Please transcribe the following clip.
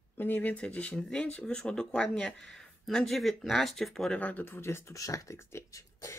Mniej więcej 10 zdjęć. Wyszło dokładnie na 19, w porywach do 23 tych zdjęć.